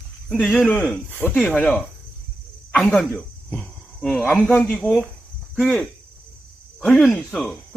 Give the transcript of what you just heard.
근데 얘는 어떻게 가냐? 안 감겨. 안 감기고 그게 관련이 있어.